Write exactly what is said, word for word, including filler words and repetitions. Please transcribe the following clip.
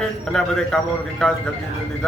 અને આ બધા કામોનો વિકાસ જલ્દી જલ્દી.